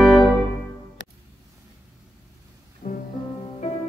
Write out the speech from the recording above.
(no speech)